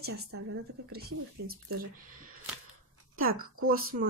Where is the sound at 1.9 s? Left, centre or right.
Right.